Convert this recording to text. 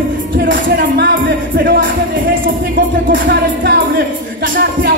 Quiero ser amable, pero antes de eso tengo que cortar el cable. Ganarte a